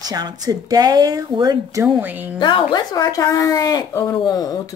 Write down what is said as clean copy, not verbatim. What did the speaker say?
Channel. Today we're doing the Whisper Challenge over the 1, 2.